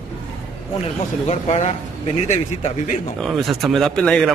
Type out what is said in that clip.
Un hermoso lugar para venir de visita, vivir, ¿no? No mames, hasta me da pena ir.